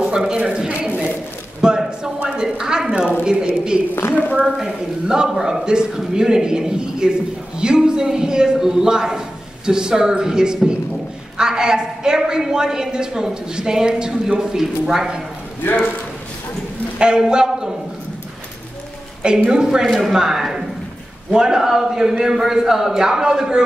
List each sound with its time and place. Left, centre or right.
0.0 s speech: centre
1.6 s a sound: centre
2.2 s a woman's voice: centre
15.6 s a man's voice: left
17.0 s speech: centre
19.2 s speech: centre